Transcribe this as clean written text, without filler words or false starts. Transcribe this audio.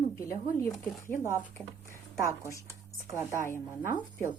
Біля голівки дві лапки. Також складаємо навпіл.